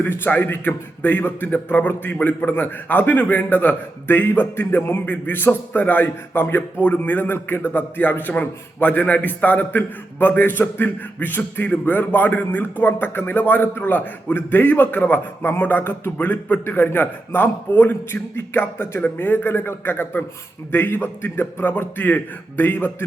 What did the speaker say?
അനുസരിച്ചായിരിക്കും ദൈവത്തിന്റെ പ്രവൃത്തി വെളിപ്പെടുന്നത്. അതിനു വേണ്ടത് ദൈവത്തിന്റെ മുമ്പിൽ വിശ്വസ്തരായി നാം എപ്പോഴും നിലനിൽക്കേണ്ടത് അത്യാവശ്യമാണ്. വചനാടിസ്ഥാനത്തിൽ, ഉപദേശത്തിൽ, വിശുദ്ധിയിലും വേർപാടിലും നിൽക്കുവാൻ തക്ക നിലവാരത്തിലുള്ള ഒരു ദൈവകൃപ നമ്മുടെ അകത്ത് വെളിപ്പെട്ട് കഴിഞ്ഞാൽ നാം പോലും ചിന്തിക്കാത്ത ചില മേഖലകൾക്കകത്ത് ദൈവത്തിന്റെ പ്രവൃത്തിയെ ദൈവത്തിന്റെ